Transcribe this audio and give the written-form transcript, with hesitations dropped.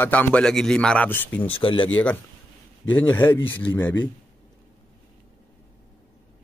Tambah lagi 500 spin sekali lagi ya kan. Biasanya habis 5 B.